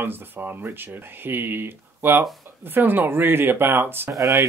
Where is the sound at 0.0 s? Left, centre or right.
Right.